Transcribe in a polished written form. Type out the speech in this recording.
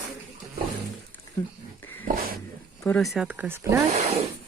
Поросятка сплять.